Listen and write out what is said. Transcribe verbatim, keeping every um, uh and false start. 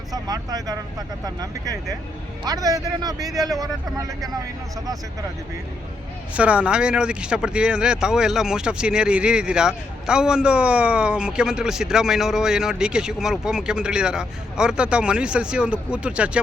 ಕೆಲಸ ಮಾಡ್ತಾ ಇದ್ದಾರೆ ಅಂತಕ್ಕಂಥ ನಂಬಿಕೆ ಇದೆ. ಮಾಡದೇ ಇದ್ದರೆ ನಾವು ಬೀದಿಯಲ್ಲಿ ಹೋರಾಟ ಮಾಡಲಿಕ್ಕೆ ನಾವು ಇನ್ನೂ ಸದಾ ಸಿದ್ಧರಾಗಿದ್ದೀವಿ. ಸರ್, ನಾವೇನು ಹೇಳೋದಕ್ಕೆ ಇಷ್ಟಪಡ್ತೀವಿ ಅಂದರೆ, ತಾವು ಎಲ್ಲ most of senior ಹಿರಿಯರಿದ್ದೀರಾ. ತಾವು ಒಂದು ಮುಖ್ಯಮಂತ್ರಿಗಳು ಸಿದ್ದರಾಮಯ್ಯನವರು ಏನೋ ಡಿ ಕೆ ಶಿವಕುಮಾರ್ ಉಪಮುಖ್ಯಮಂತ್ರಿಗಳಿದ್ದಾರೆ, ಅವ್ರ ಹತ್ರ ತಾವು ಮನವಿ ಸಲ್ಲಿಸಿ ಒಂದು ಕೂತು ಚರ್ಚೆ.